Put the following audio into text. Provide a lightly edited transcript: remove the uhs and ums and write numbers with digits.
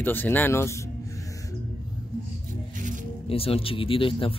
Enanos. Son chiquititos y están.